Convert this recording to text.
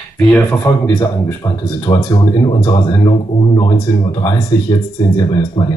Wir verfolgen diese angespannte Situation in unserer Sendung um 19:30 Uhr. Jetzt sehen Sie aber erstmal.